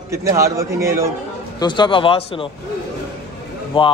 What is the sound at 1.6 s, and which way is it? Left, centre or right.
Speech, centre.